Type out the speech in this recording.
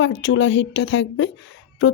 আর চুলার হিটটা থাকবে।